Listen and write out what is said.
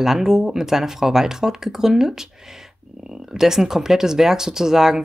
Lando mit seiner Frau Waltraud gegründet, dessen komplettes Werk sozusagen.